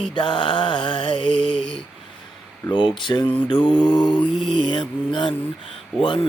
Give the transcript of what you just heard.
ได้ โลกช่างดูเงียบงันวัน